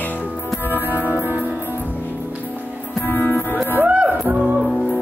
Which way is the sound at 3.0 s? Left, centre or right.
Left.